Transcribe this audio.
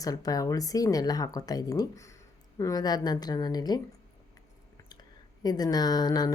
ಸ್ವಲ್ಪ ಉಳಿಸಿ ಇನ್ನೆಲ್ಲ ಹಾಕೋತಾ ಇದ್ದೀನಿ. ಅದಾದ ನಂತರ ನಾನಿಲ್ಲಿ ಇದನ್ನು ನಾನು.